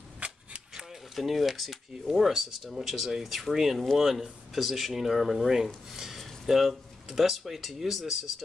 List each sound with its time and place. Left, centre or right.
0.2 s cap gun: right
1.1 s speech: centre
6.2 s a sound: centre
7.1 s speech: centre